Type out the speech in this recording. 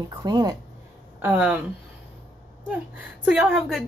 Clean it. Yeah. So y'all have a good